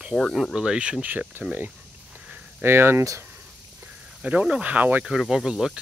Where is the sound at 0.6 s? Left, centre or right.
Centre.